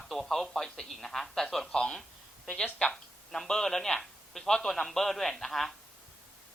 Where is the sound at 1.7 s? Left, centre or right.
Left.